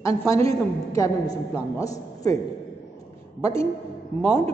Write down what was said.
And finally, the Cabinet Mission Plan was failed. But in Mount.